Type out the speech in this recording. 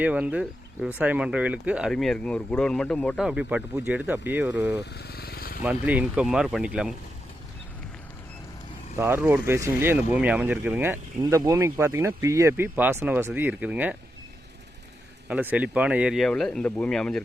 வந்து விவசாயம் பண்ணுறவங்களுக்கு அருமையாக இருக்குங்க. ஒரு குடோன் மட்டும் போட்டால் அப்படியே பட்டுப்பூச்சி எடுத்து அப்படியே ஒரு மந்த்லி இன்கம் மாதிரி பண்ணிக்கலாம். தார் ரோடு பேசிங்லேயே இந்த பூமி அமைஞ்சிருக்குதுங்க. இந்த பூமிக்கு பார்த்தீங்கன்னா பிஏபி பாசன வசதி இருக்குதுங்க. நல்ல செழிப்பான ஏரியாவில் இந்த பூமி அமைஞ்சிருக்கு.